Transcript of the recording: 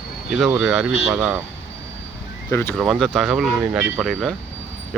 இதை ஒரு அறிவிப்பாக தான் தெரிவிச்சுக்கிறோம். வந்த தகவல்களின் அடிப்படையில்.